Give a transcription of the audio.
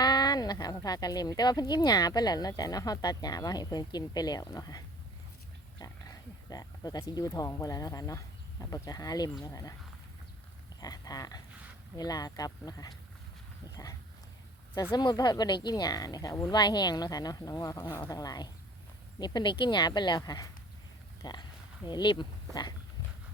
นนะคะพากันเล็มแต่ว่าเพิ่นกินหญ้าไปแล้วเนาะจ้ะเนาะเฮาตัดหญ้ามาให้เพิ่นกินไปแล้วเนาะค่ะ ก็เพิ่นก็สิอยู่ท้องไปแล้วเนาะค่ะเนาะเพิ่นก็หาเล็มเนาะค่ะเนาะ ค่ะถ้า เวลากลับเนาะค่ะ นี่ค่ะ แต่สมมุติว่าบ่ได้กินหญ้าเนี่ยค่ะวุ่นวายแห้งเนาะค่ะเนาะน้องงัวของเราทั้งหลาย นี่เพิ่นได้กินหญ้าไปแล้วค่ะ ค่ะนี่ริมค่ะ